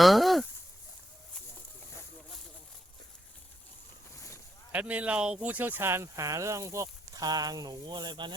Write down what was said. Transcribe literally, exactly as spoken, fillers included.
แอดมินเราผู้เชี่ยวชาญหาเรื่องพวกทางหนูอะไรมาเนี้ย